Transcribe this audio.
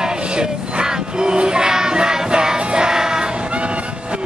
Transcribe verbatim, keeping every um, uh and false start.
Hakuna Matata.